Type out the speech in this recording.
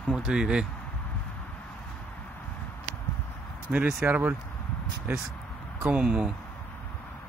¿Cómo te diré? Mira ese árbol, es como.